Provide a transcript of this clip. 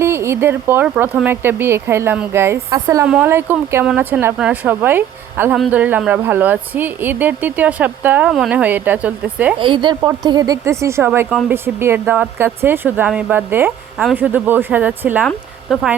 ঈদের পর প্রথমে একটা বিয়ে খাইলাম গাইস। আসসালামু আলাইকুম, কেমন আছেন আপনারা সবাই? আলহামদুলিল্লাহ আমরা ভালো আছি। ঈদের তৃতীয় সপ্তাহ মনে হয় এটা চলতেছে। ঈদের পর থেকে দেখতেছি সবাই কম বেশি বিয়ের দাওয়াত খাচ্ছে, শুধু আমি বাদে। আমি শুধু বউ সাজাচ্ছিলাম। তো।